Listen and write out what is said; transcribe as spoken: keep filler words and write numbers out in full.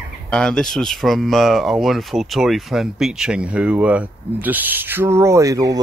And this was from uh, our wonderful Tory friend Beeching, who uh, destroyed all the